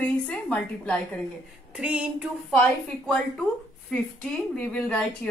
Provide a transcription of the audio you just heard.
3 से मल्टीप्लाई करेंगे। 3 into 5 equal to 15, we will write here.